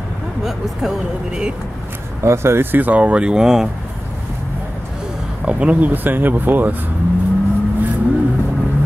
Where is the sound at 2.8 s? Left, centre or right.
Right.